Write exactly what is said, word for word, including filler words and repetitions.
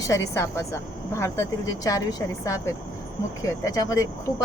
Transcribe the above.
विषारी सापाचा. भारतातील जे चार विषारी साप आहेत मुख्य, त्याच्यामध्ये खूप.